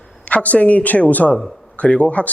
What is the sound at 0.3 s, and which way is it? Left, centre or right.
A man's voice, left.